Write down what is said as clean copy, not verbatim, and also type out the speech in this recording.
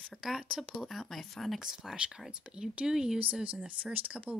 Forgot to pull out my phonics flashcards, but you do use those in the first couple